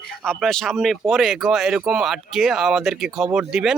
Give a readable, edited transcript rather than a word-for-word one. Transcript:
আপনার সামনে পরে এরকম আটকে আমাদেরকে খবর দিবেন।